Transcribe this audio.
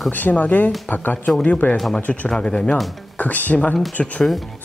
극심하게 바깥쪽 립에서만 추출하게 되면 극심한 추출